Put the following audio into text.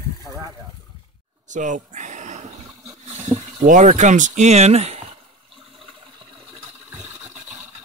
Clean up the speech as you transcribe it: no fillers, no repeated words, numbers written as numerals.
How that happened. So water comes in.